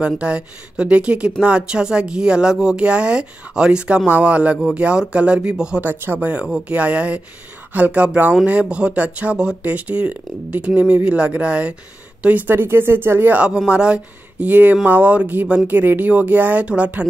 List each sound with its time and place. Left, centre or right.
0.0 s speech: centre
5.8 s speech: right
6.1 s speech: centre
13.7 s speech: centre